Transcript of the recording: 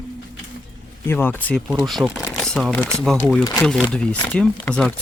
І в акції порошок Савекс вагою кіло 200 за акцією.